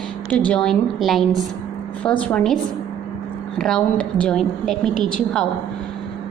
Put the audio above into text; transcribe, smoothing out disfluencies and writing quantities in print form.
To join lines. First one is round join. Let me teach you how.